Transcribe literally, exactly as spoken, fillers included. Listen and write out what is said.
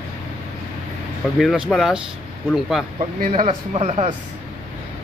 Pag minalas-malas, kulong pa. Pag minalas-malas,